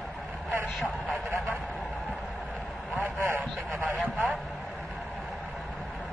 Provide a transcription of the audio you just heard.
No shot played to that one. High ball signalled by the umpire.